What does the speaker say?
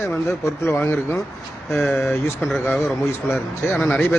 வந்து பொருட்களை வாங்குறதுக்கும் யூஸ் பண்ணுறதுக்காக ரொம்ப யூஸ்ஃபுல்லாக இருந்துச்சு. ஆனால் நிறைய பேர்.